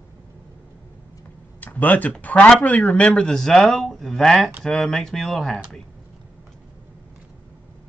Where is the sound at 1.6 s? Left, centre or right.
Left; by 5.8 s centre.